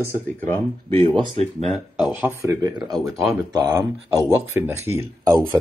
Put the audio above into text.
إكرام بوصلة ماء أو حفر بئر أو إطعام الطعام أو وقف النخيل أو.